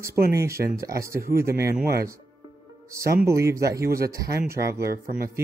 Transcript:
Explanations as to who the man was. Some believe that he was a time traveler from a